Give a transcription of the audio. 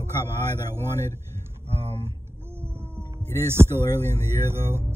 Caught my eye that I wanted. It is still early in the year though.